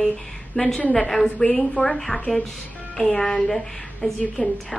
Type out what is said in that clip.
I mentioned that I was waiting for a package, and as you can tell,